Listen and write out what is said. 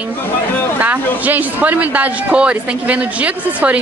Tá? Gente, disponibilidade de cores tem que ver no dia que vocês forem.